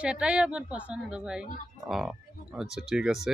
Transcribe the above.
সেটাই আমার পছন্দ ভাই। ও, আচ্ছা ঠিক আছে।